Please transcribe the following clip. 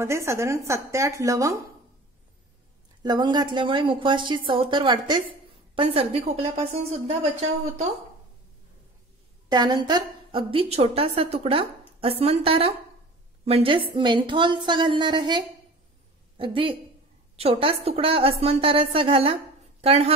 मध्ये साधारण 7 ते 8 लवंग. लवंग घातल्यामुळे मुखवासची चव तर वाढतेच, पण सर्दी खोकल्यापासून सुद्धा बचाव होतो. त्यानंतर अगदी छोटासा तुकडा अस्मंतारा म्हणजेच मेंथॉलचा घालणार आहे. अगदी छोटाच तुकडा अस्मंताराचा घाला, कारण हा